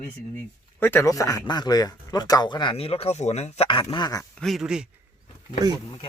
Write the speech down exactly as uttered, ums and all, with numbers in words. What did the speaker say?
เฮ้ยแต่รถสะอาดมากเลยอะรถเก่าขนาดนี้รถเข้าสวนนะสะอาดมากอะเฮ้ยดูดิ เฮ้ย มีฝุ่นมันแค่